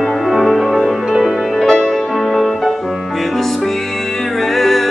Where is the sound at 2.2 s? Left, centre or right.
Centre.